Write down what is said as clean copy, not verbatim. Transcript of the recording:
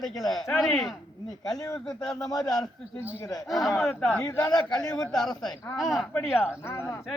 கிடைக்கல. சரி. நீ கலியுகத்துக்கு தகுந்த மாதிரி அரசு செஞ்சுக்கிற. ஆமா தாத்தா. நீ தானே கலியுகத்து அரசன். அப்படியா? சரி.